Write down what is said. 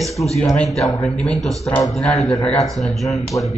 Esclusivamente a un rendimento straordinario del ragazzo nel girone di qualificazione.